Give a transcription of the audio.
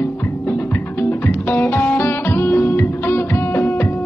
(no speech)